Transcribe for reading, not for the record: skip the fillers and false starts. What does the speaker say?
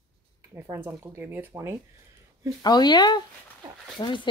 My friend's uncle gave me a 20. Oh, yeah? Let me see.